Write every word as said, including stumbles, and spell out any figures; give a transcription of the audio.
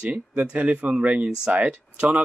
The telephone rang inside. 전화.